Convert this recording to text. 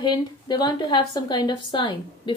Hint, they want to have some kind of sign.